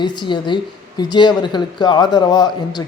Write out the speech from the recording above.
பேசியது விஜய் அவர்களுக்கு ஆதரவா என்று.